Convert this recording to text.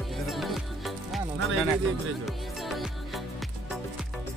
না না, এদিকে।